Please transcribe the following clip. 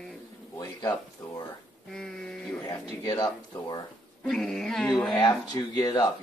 Wake up, Thor. You have to get up, Thor. You have to get up.